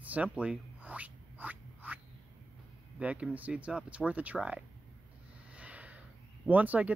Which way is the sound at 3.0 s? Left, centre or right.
Centre.